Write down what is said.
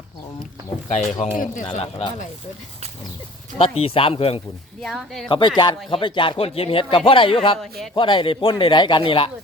ผม หมกไก่ของน่ารักแล้ว ตาตี 3 เครื่องพุ่น เดี๋ยว เขาไปจาดคนเก็บเห็ดก็พอได้อยู่ครับพอได้ได้ปนได้ไดกันนี่ละ